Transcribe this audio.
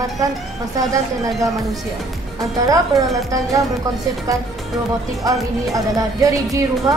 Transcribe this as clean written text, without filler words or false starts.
Masa dan tenaga manusia. Antara peralatan yang berkonsepkan robotic arm ini adalah jeriji rumah.